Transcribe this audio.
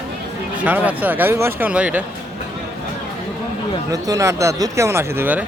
ষাঁড় বাচ্চা। গাভীর বয়স কেমন ভাই এটা? নতুন 8 দাঁত। দুধ কেমন আসে এবারে?